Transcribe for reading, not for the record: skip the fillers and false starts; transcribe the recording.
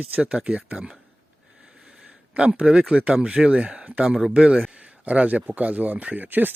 Так як там. Там привикли, там жили, там робили. Раз я показував вам, що я чистий.